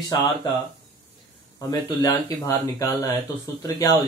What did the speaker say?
क्षार का हमें तुल्यांकी भार निकालना है, तो सूत्र क्या हो